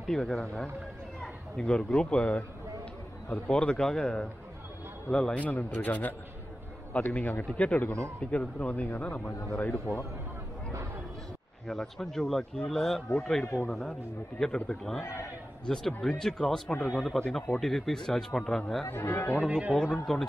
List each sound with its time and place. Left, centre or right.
0.0 s a man's voice: centre
3.4 s a man's voice: centre
5.4 s speech: left
9.6 s speech: left
11.6 s a man's voice: centre
15.6 s a man's voice: centre
18.9 s speech: left
19.4 s a man's voice: right
19.8 s speech: centre